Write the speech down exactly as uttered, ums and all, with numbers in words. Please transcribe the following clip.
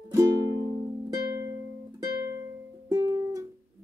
(no speech)